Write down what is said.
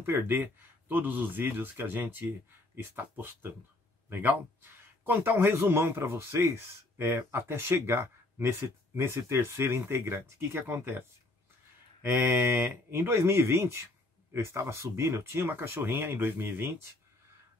Perder todos os vídeos que a gente está postando. Legal? Contar um resumão para vocês até chegar nesse terceiro integrante. O que que acontece? Em 2020, eu estava subindo, eu tinha uma cachorrinha em 2020.